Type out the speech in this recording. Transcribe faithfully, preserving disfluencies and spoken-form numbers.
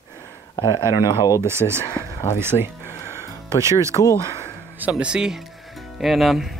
I, I don't know how old this is, obviously, but sure is cool. Something to see. And um,